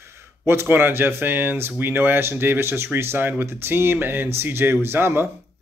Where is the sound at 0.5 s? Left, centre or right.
Right.